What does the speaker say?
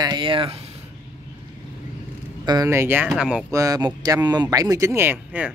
Này giá là 179.000 ha.